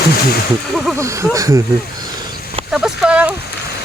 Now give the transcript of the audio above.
Tapos parang,